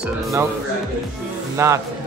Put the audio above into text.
Nope. Not.